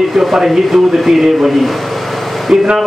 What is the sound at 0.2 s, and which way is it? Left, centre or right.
A man's voice, centre.